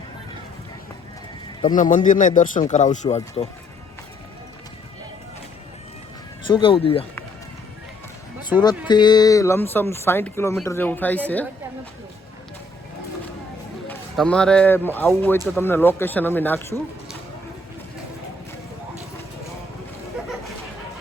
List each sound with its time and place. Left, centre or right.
1.6 s speech: left
6.5 s speech: centre
8.5 s speech: centre
8.9 s speech: centre
13.8 s speech: centre